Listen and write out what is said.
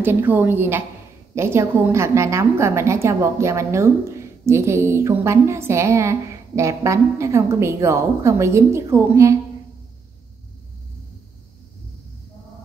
Trên khuôn gì nè, để cho khuôn thật là nóng rồi mình hãy cho bột vào mình nướng. Vậy thì khuôn bánh nó sẽ đẹp bánh, nó không có bị gỗ, không bị dính với khuôn ha.